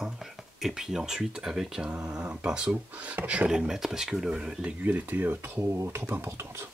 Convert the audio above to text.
Et puis ensuite, avec un pinceau, je suis allé le mettre parce que l'aiguille, elle était trop, trop importante.